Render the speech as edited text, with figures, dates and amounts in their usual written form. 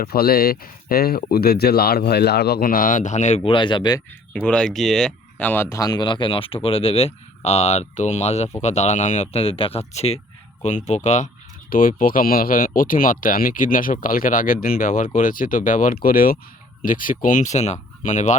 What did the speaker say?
ফলে ওদের যে লার্ভা হয়, লার্ভাগুনা ধানের গোড়ায় যাবে, গোড়ায় গিয়ে আমার ধানগুলোকে নষ্ট করে দেবে। আর তো মাজরা পোকা দাঁড়ান, আমি আপনাদের দেখাচ্ছি কোন পোকা। তো ওই পোকা মনে করেন অতিমাত্রায় আমি কীটনাশক কালকের আগের দিন ব্যবহার করেছি, তো ব্যবহার করেও দেখছি কমছে না, মানে।